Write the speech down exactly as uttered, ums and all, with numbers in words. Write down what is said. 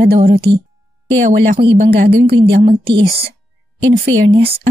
Dorothy. Kaya wala akong ibang gagawin kung hindi ang magtiis. In fairness,